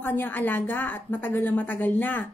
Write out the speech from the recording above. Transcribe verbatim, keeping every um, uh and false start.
Kanyang alaga at matagal na matagal na.